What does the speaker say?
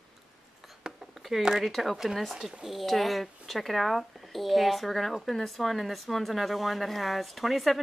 Okay, are you ready to open this to check it out? Yeah. Okay, so we're going to open this one, and this one's another one that has 27